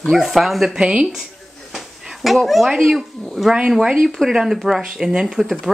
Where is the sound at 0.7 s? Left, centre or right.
Right.